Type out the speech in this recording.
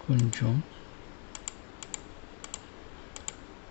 Kunjum.